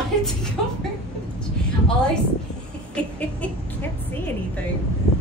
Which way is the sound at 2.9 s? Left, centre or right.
Centre.